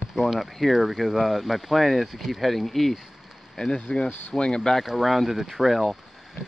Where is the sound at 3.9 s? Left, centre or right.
Left.